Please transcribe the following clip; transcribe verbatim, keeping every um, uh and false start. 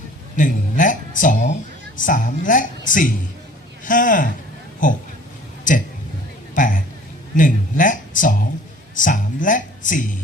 หนึ่งและสอง สามและสี่ ห้า หก เจ็ด แปด หนึ่งและสอง สามและสี่